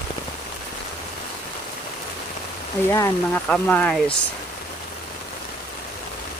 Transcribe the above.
Ayan, mga kamars.